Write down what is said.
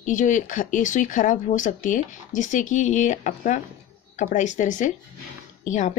ये सुई ख़राब हो सकती है, जिससे कि ये आपका कपड़ा इस तरह से यहाँ पे।